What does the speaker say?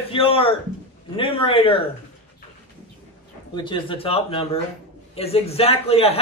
If your numerator, which is the top number, is exactly a